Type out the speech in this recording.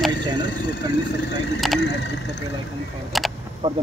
My channel, so kindly subscribe the channel and hit the bell icon for the further.